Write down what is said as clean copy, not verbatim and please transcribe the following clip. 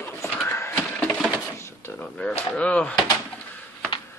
Set that on there for now.